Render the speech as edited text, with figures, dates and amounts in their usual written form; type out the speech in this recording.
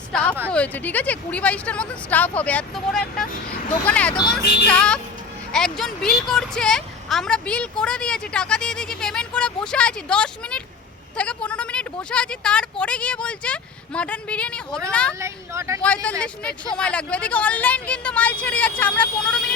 Staff রয়েছে, ঠিক আছে, 20-22টার মতন স্টাফ হবে। এত বড় একটা দোকানে এতক্ষণ স্টাফ, একজন বিল করছে, আমরা বিল করে দিয়েছি, টাকা দিয়ে দিয়েছি, পেমেন্ট করে বসে আছি, 10 মিনিট থেকে 15 মিনিট বসে আছি, তারপরে গিয়ে বলছে মাটন বিরিয়ানি হবে না, 45 মিনিট সময় লাগবে। এদিকে অনলাইন কিন্তু মাল ছেড়ে যাচ্ছে, আমরা 15 মিনিট।